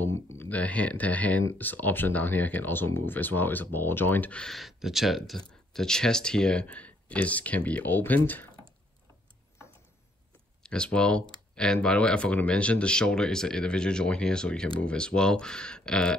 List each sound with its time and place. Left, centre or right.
0.3 s speech: centre
10.6 s speech: centre